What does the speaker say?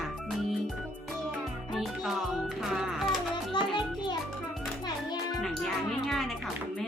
มีกล่องค่ะ แล้วก็ตะเกียบค่ะหนังยาง หนังยางง่ายๆเลยค่ะคุณแม่